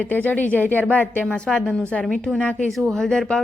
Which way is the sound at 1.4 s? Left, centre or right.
Centre.